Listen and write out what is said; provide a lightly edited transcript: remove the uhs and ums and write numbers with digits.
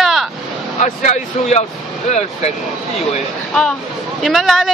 啊，下一处要选立委。哦，你们来了。